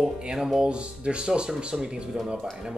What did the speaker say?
Animals, there's still so many things we don't know about animals.